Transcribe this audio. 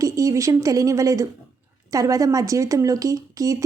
ఈ విషయం తెలియనివ్వలేదు. తర్వాత మా జీవితంలోకి కీర్తి.